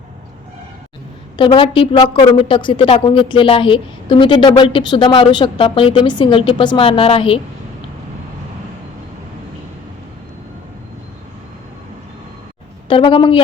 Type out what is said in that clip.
तर बघा, टीप लॉक करून मी टक्स इथे टाकून घेतलेला आहे. तुम्ही ते डबल टिपसुद्धा मारू शकता, पण इथे मी सिंगल टिपच मारणार आहे. तर बघा, मग.